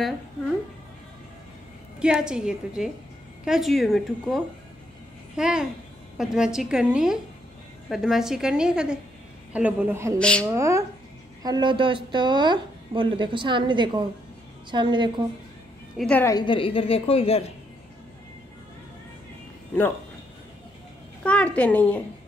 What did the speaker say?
क्या चाहिए तुझे? क्या चाहिए मिठू को? है बदमाशी करनी है? बदमाशी करनी है कदे? हेलो बोलो, हेलो हेलो दोस्तों बोलो। देखो सामने देखो, सामने देखो, इधर आ, इधर इधर देखो, इधर। नो काटते नहीं है।